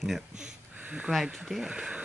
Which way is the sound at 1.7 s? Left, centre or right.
Centre.